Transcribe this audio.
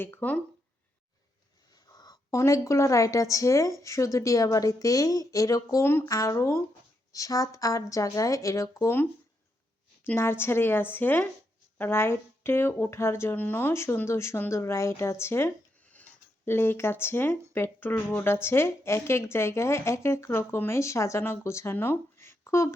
দেখুন অনেকগুলো রাইড আছে শুধু দিয়াবাড়িতেই, এরকম আরও 7-8 জায়গায় এরকম নার্সারি আছে। রাইডে ওঠার জন্য সুন্দর সুন্দর রাইড আছে, লেক আছে, পেট্রোল বোর্ড আছে। এক এক জায়গায় এক এক রকমের সাজানো গোছানো খুব।